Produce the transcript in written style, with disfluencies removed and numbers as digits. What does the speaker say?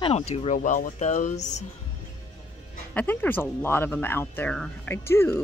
I don't do real well with those. I think there's a lot of them out there. I do.